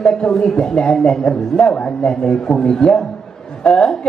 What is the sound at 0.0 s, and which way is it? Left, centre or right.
A man's voice, centre.